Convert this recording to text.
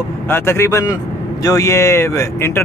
तकरीबन जो ये इंटर।